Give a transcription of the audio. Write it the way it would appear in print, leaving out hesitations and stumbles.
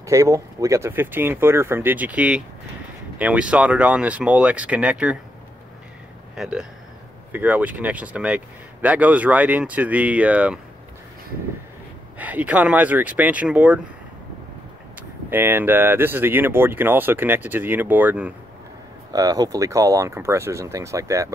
Cable, we got the 15 footer from DigiKey, and we soldered on this Molex connector. Had to figure out which connections to make. That goes right into the economizer expansion board, and this is the unit board. You can also connect it to the unit board and hopefully call on compressors and things like that.